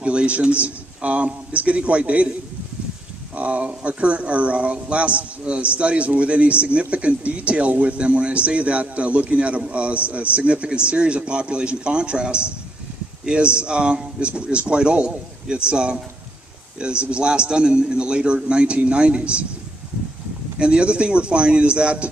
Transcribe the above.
Populations is getting quite dated. Our last studies were with any significant detail with them. When I say that, looking at a significant series of population contrasts is quite old. It was last done in the later 1990s. And the other thing we're finding is that